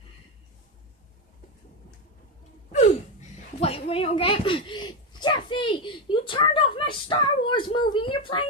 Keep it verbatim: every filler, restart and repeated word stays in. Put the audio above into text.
Playing video game. Jeffy, you turned off my Star Wars movie and you're playing.